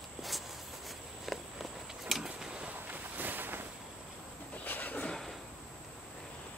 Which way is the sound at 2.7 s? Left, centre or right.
Right.